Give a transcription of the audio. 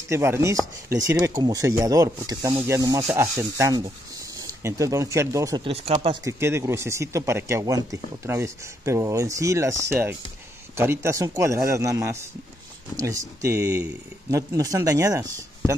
Este barniz le sirve como sellador porque estamos ya nomás asentando. Entonces vamos a echar dos o tres capas que quede gruesecito para que aguante otra vez. Pero en sí las caritas son cuadradas nada más. No están dañadas. Están